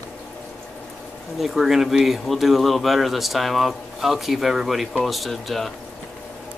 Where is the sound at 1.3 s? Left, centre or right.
Centre.